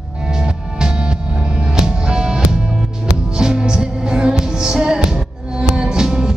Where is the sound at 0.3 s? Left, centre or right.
Centre.